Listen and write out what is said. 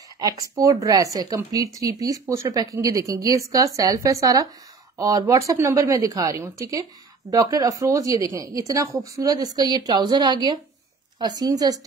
Export dress है, complete 3 piece poster packing. ये देखें, ये इसका सेल्फ है सारा, और व्हाट्सएप नंबर मैं दिखा रही हूँ, ठीक है। डॉक्टर अफरोज, ये देखें इतना खूबसूरत इसका ये ट्राउजर आ गया, हसीन सा।